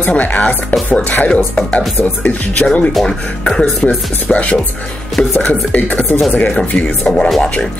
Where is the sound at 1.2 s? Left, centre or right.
Left.